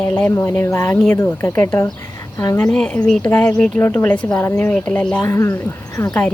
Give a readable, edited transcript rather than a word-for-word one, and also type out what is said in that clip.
ഇളയ മോനെ വാങ്ങിയതുമൊക്കെ കേട്ടോ. അങ്ങനെ വീട്ടിലോട്ട് വിളിച്ച് പറഞ്ഞു. വീട്ടിലെല്ലാം ആ കാര്യം.